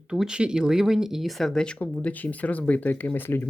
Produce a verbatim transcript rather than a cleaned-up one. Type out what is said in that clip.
Тучі і ливень, і сердечко буде чимось розбито якимись людьми.